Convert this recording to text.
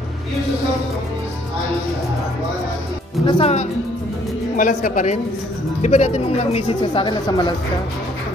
Here's a song from Miss Aiza. Nasa Malas ka pa rin? Di ba dati nung nag-message ka sa akin, nasa Malas ka?